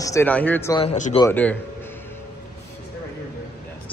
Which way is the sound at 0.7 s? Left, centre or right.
Left.